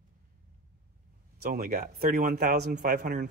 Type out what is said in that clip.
It's only got 31,500.